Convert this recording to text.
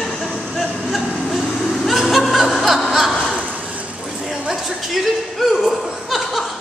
Were they electrocuted? Who?